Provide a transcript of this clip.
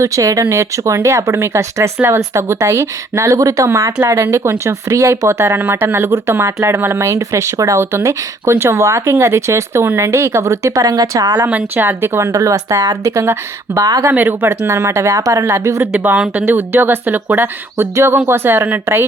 చేయడం నేర్చుకోండి. అప్పుడు మీకు ఆ స్ట్రెస్ లెవెల్స్ తగ్గుతాయి. నలుగురితో మాట్లాడండి, కొంచెం ఫ్రీ అయిపోతారనమాట. నలుగురితో మాట్లాడడం వల్ల మైండ్ ఫ్రెష్ కూడా అవుతుంది. కొంచెం వాకింగ్ అది చేస్తూ ఉండండి. ఇక వృత్తిపరంగా చాలా మంచి ఆర్థిక వనరులు వస్తాయి. ఆర్థికంగా బాగా మెరుగుపడుతుంది అనమాట. వ్యాపారంలో అభివృద్ధి బాగుంటుంది. ఉద్యోగస్తులకు కూడా ఉద్యోగం కోసం ఎవరైనా ట్రై